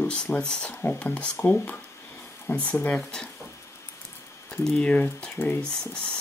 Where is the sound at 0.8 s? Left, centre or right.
Left.